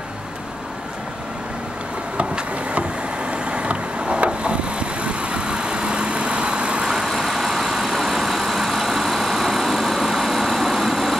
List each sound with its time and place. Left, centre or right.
2.1 s a sound: right
3.3 s vehicle: right
7.2 s vehicle: centre